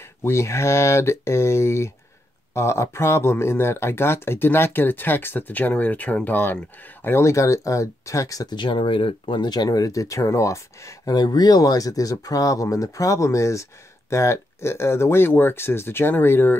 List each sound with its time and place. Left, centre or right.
0.2 s speech: left
11.1 s speech: left